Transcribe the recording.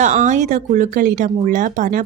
ஆயுத குழுக்களிடம் உள்ள பண